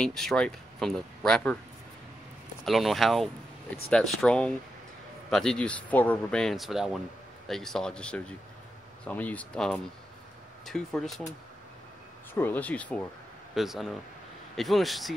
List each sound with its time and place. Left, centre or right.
0.0 s speech: centre
2.6 s speech: centre
12.4 s speech: centre